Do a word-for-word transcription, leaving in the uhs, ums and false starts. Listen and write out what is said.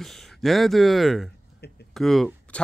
얘네들 그.